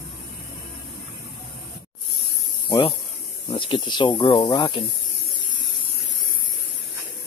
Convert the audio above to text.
Well, let's get this old girl rocking.